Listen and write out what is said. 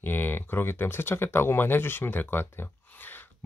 예, 그렇기 때문에 세척했다고만 해주시면 될 것 같아요.